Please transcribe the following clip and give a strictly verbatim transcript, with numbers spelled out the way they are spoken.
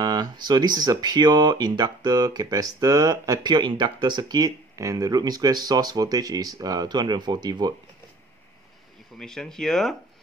Uh, so this is a pure inductor capacitor, a pure inductor circuit, and the root mean square source voltage is uh, two hundred forty volt. Information here.